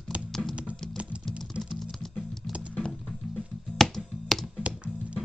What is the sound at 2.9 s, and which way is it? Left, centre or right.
Music, centre.